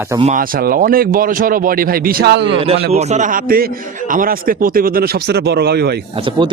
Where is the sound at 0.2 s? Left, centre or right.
Right.